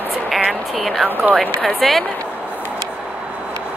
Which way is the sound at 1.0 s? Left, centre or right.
Right.